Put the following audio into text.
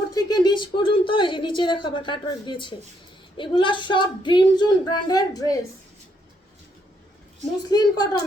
থেকে নিচ পর্যন্ত, এই যে নিচে দেখো আবার কাটওয়ার্ক দিয়েছে। এগুলা সব ড্রিম জোন ব্র্যান্ডের dress, muslin cotton.